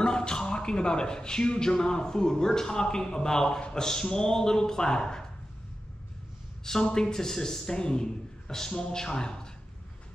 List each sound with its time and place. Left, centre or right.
0.0 s speech: left
6.6 s speech: centre